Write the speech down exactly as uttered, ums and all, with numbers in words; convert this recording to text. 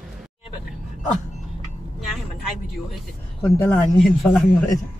แบบย่างให้มันถ่ายวิดีโอให้เสร็จ คนตลาดนี่เห็นฝรั่งเลย